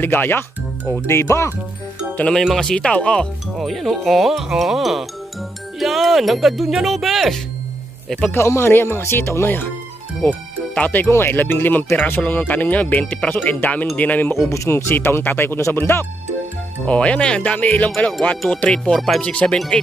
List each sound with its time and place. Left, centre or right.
0.0 s speech: left
1.1 s speech: left
2.4 s speech: centre
2.7 s speech: centre
3.5 s speech: centre
8.4 s speech: left
10.2 s speech: left
11.1 s speech: left
14.5 s speech: left
16.8 s speech: left
18.6 s speech: centre
19.2 s speech: centre